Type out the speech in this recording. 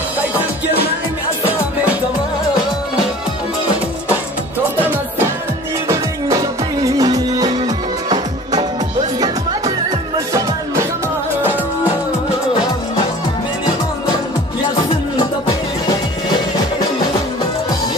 Qaytib kelmang aslo men tomon. To'xtamasdan yuguring choping. O'zgarmadim o'shaman hamon. Meni undan yaxshin toping.